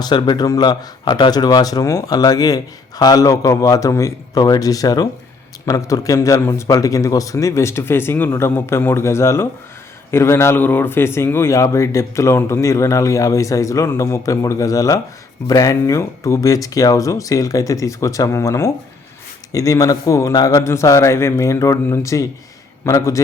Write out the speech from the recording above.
Master బెడ్రూమ్లో attached washroom, అలాగే హాల్లో ఒక బాత్రూమ్ ప్రొవైడ్ చేశారు. మనకు తుర్కయంజాల్ మున్సిపాలిటీ కిందకి వస్తుంది. వెస్ట్ ఫేసింగ్, 133 గజాలు, 24 రోడ్ ఫేసింగ్, 50 డెప్త్లో ఉంటుంది. 24 50 సైజులో 133 గజాల brand new 2 BHK house సేల్కి అయితే తీసుకొచ్చాము మనము. ఇది మనకు Nagarjuna Sagar highway main road నుంచి మనకు.